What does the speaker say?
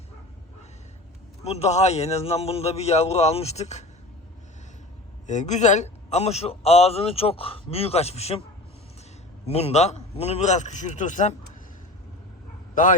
Bu daha iyi. En azından bunda bir yavru almıştık. Güzel ama şu ağzını çok büyük açmışım. Bunda. Bunu biraz küçültürsem daha